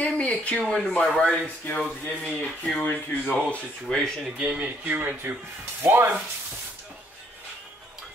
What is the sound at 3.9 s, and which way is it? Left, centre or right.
Speech, centre.